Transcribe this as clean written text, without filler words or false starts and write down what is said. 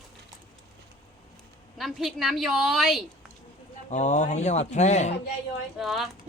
น้ำพริกน้ำย้อย อ๋อ ของจังหวัดแพร่ เหรอ